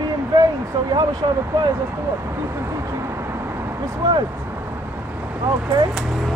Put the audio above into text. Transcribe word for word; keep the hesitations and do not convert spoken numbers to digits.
In vain. So Yahawashi requires us to what? To keep on teaching this word. Okay.